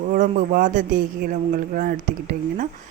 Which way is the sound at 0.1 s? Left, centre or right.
Right.